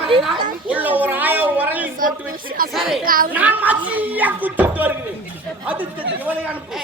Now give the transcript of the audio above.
உள்ள ஒரு ஆயா உரலில் போட்டு வச்சிருக்கேன். நான் மசியா குச்சிட்டு வருகிறேன். அடுத்தது இவளை அனுப்பு.